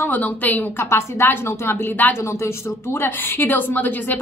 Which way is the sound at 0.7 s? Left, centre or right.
Left.